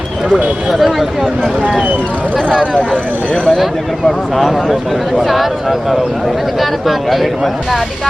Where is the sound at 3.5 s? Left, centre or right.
Centre.